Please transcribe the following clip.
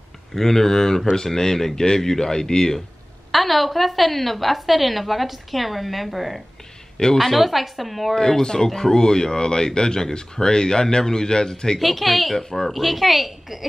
You don't even remember the person's name that gave you the idea. I know, cause I said it in the vlog. I just can't remember. I know it's like some more. It was so cruel, y'all. Like, that junk is crazy. I never knew Jazz would take a prank that far, bro. He can't.